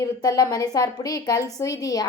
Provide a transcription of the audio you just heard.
ಇರುತ್ತಲ್ಲ ಮನೆ ಸಾರು ಪುಡಿ, ಕಲ್ಸು. ಇದು.